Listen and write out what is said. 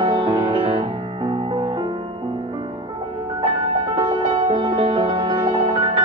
(no speech)